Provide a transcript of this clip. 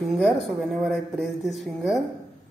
Finger. So whenever I press this finger,